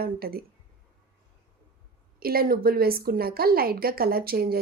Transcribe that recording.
ఉంటుంది. ఇలా నువ్వులు వేసుకున్నాక లైట్గా కలర్ చేంజ్.